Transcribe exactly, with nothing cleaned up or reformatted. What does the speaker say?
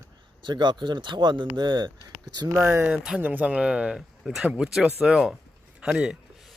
제가 아까 전에 타고 왔는데 그 짚라인 탄 영상을 일단 못 찍었어요. 아니.